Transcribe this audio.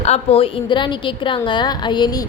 அப்போது இந்திராணி கேட்குறாங்க, அயலி.